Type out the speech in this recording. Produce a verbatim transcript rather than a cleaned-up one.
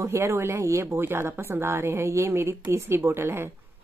Hair oil है ये बहुत ज़्यादा पसंद आ रहे हैं। ये मेरी तीसरी बोतल है।